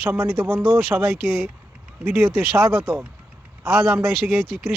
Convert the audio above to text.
সম্মানিত বন্ধু, সবাইকে ভিডিওতে স্বাগতম। আজ আমরা এসে গিয়েছি।